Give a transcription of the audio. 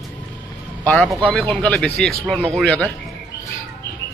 পৰাপক্ষত আমি সোনকালে বেছি এক্সপ্ল'ৰ নকৰোঁ ইয়াতে।